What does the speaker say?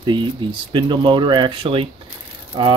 The spindle motor actually.